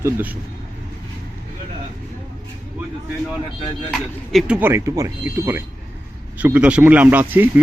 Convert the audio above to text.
1400। একটু পরে, একটু পরে, একটু পরে। সুপ্রিয় দর্শক মণ্ডলী, আমরা আছি।